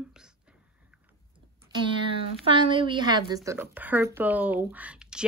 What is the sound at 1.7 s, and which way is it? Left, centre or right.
A woman's voice, centre.